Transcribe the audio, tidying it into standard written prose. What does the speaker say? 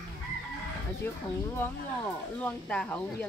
ဢၼ်ၸိုဝ်ႈၶွင်လူင်ဢေႃႈ လူင်တႃႇႁဝ်းဝဵင်း